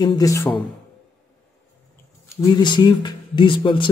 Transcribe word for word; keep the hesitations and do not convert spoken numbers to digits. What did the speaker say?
In this form. We received these pulses.